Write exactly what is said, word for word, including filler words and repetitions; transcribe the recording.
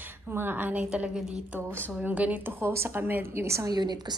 Ang mga anay talaga dito. So, yung ganito ko sa kamel, yung isang unit ko.